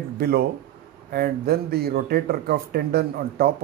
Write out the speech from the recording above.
Below, and then the rotator cuff tendon on top.